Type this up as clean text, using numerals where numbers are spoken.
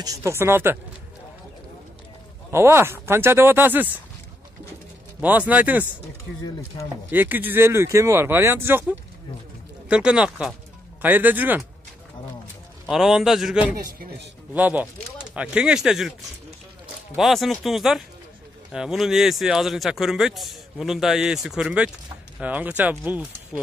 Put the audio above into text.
96. Ооба, канча деп атасыз? Баасын айтыңыз. 250 кем бар. 250 кеми бар. Варианты жокпу? Только накка. Каерде жүргөн? Араванда. Араванда жүргөн. Кеңеш. Лабо. Кеңеште жүрүптүр. Баасын уктуңуздар. Мунун ээси азырынча көрүнбөйт. Мунун да ээси көрүнбөйт. Аңгыча бул.